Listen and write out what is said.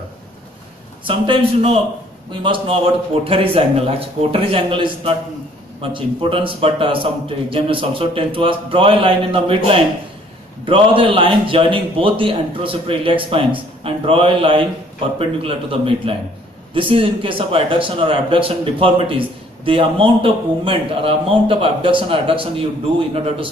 Sometimes, you know, we must know about Kothari's angle. Actually, Kothari's angle is not much importance, but some examiners also tend to ask, draw a line in the midline, draw the line joining both the anterosuperior iliac spines and draw a line perpendicular to the midline. This is in case of adduction or abduction deformities. The amount of movement or amount of abduction or adduction you do in order to